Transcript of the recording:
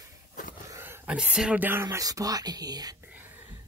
I'm settled down on my spot here.